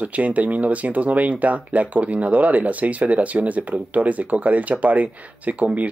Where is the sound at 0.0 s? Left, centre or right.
Right.